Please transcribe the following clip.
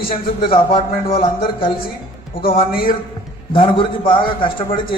Plus apartment వాళ్ళందరూ కలిసి ఒక 1 ఇయర్ దాని గురించి బాగా కష్టపడి.